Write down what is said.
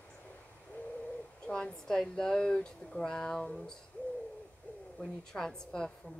Try and stay low to the ground when you transfer from